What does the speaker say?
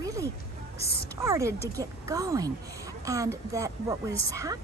Really started to get going, and that what was happening.